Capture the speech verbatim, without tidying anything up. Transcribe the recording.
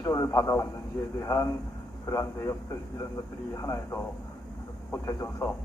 치료를 받아왔는지에 대한 그러한 내역들, 이런 것들이 하나에 더 보태져서.